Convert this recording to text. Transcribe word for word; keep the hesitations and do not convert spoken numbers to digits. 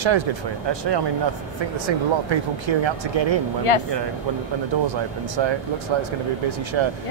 Show's good for you, actually. I mean, I think there seemed a lot of people queuing up to get in when Yes. you know when, when the doors open. So it looks like it's going to be a busy show.